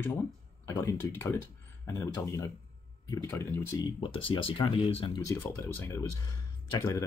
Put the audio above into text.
Original one. I got him to decode it, and then it would tell me, you would decode it and you would see what the CRC currently is, and you would see the fault that it was saying that it was calculated.